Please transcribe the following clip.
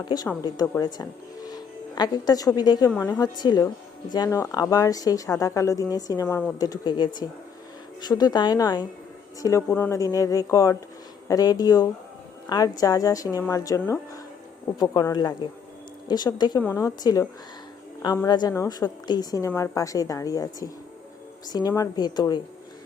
সমৃদ্ধ করেছেন। এক একটা ছবি দেখে মনে হচ্ছিল যেন আবার সেই সাদা কালো দিনে সিনেমার মধ্যে ঢুকে গেছি। শুধু তাই নয়, ছিল পুরোনো দিনের রেকর্ড, রেডিও আর যা যা সিনেমার জন্য উপকরণ লাগে। এসব দেখে মনে হচ্ছিল আমরা যেন সত্যিই সিনেমার পাশেই দাঁড়িয়ে আছি, সিনেমার ভেতরে।